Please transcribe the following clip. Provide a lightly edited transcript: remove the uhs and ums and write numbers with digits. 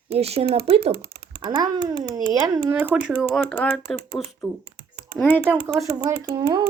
Є ще напиток, а нам я не хочу його тратити впусту. Ну і там, коротше, Breaking News.